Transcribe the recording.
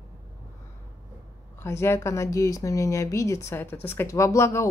Хозяйка, надеюсь, на меня не обидится. Это, так сказать, во благо.